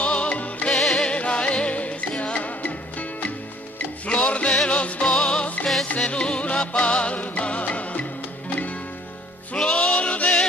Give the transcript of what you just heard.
Era ella, flor de los bosques en una palma, flor de